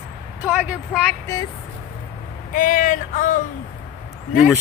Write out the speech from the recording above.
Target practice, and we were.